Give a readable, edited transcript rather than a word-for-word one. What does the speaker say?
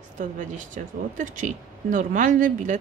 120 zł, czyli normalny bilet.